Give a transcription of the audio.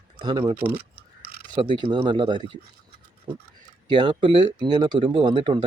പ്രധാനമായിട്ടൊന്ന് ശ്രദ്ധിക്കുന്നത് നല്ലതായിരിക്കും. അപ്പം ഗ്യാപ്പിൽ ഇങ്ങനെ തുരുമ്പ് വന്നിട്ടുണ്ടെങ്കിൽ.